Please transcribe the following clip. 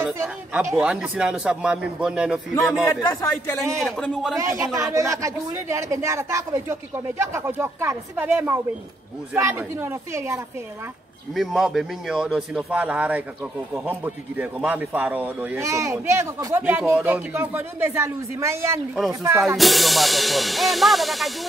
Abbo, anndi sinano sabu ma min bonnayno fii ɓe mawɓe. Non, mi yedda sa ittele ñiire, kono mi wolante ɓe yaka ɓe waka juulirde, aɗa ɓe ndaarata ko ɓe jokki ko, ɓe jokka ko jokkaaɓe, sifa ɓe mawɓe ni. Faamitino no feewi, ara feewa. Min mawɓe, min e oɗo, sino faala haray ko hombo tigi de, ko ma mi faaro oɗo yeeso mon. Ɓe ko boɓi anndi tekki kon, ko ɗum ɓe jalousie may anndi. Onon susta yiide yo ma to forme. Mawɓe ka juulirde.